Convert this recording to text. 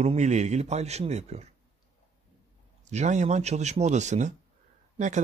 Durumu ile ilgili paylaşım da yapıyor. Can Yaman çalışma odasını ne kadar